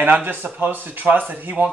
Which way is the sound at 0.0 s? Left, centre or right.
Right.